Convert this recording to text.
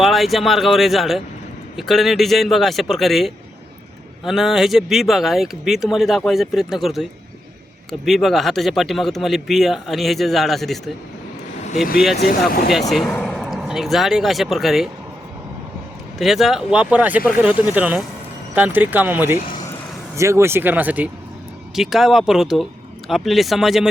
पळायच्या मार्गावर हे झाडं. इकडे डिझाईन बघा अशा प्रकारे. आणि हे जे बी बघा, एक बी तुम्हाला दाखवायचा प्रयत्न करतोय का. बी बघा, हाताच्या पाठीमागं तुम्हाला बी आणि हे जे झाड असं दिसतंय, हे बियाचे एक आकृती असे आणि एक झाड एक अशा प्रकारे. तर ह्याचा वापर अशा प्रकारे होतो मित्रांनो तांत्रिक कामामध्ये जगवशीकरणासाठी की काय वापर होतो आपल्याला समाजामध्ये.